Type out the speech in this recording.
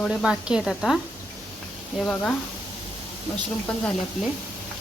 एवढे बाकी आहेत आता. हे बघा, मशरूम पण झाले आपले.